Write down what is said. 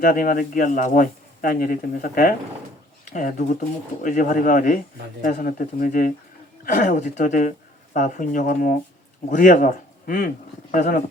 Jadi madi gyan lab oi. Te anjeri tumi sokke dugottun mukto oi jei pariba oi de. Te senotte tumi je oditto je ba punyo kormo guri ejor. Te senotte.